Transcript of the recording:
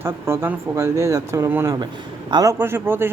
অর্থাৎ প্রধান ফোকাস দিয়ে যাচ্ছে বলে মনে হবে। আলোক রশ্মি প্রতি।